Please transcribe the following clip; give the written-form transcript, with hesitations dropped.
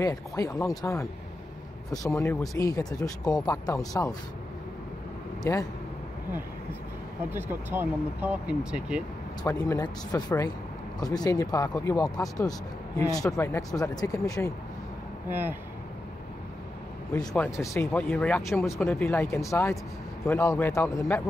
Waited quite a long time for someone who was eager to just go back down south. Yeah? Yeah, I've just got time on the parking ticket. 20 minutes for free. Because we've seen you park up, you walked past us. You stood right next to us at the ticket machine. Yeah. We just wanted to see what your reaction was going to be like inside. You went all the way down to the metro.